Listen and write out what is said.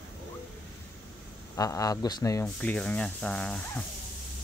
Aagos na yung clear niya sa.